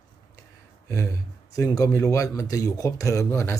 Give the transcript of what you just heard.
เออซึ่งก็ไม่รู้ว่ามันจะอยู่ครบเทอมด้วยนะ